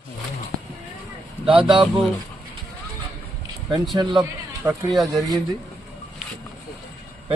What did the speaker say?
దాదాపు పెన్షన్ల ప్రక్రియ జరిగింది.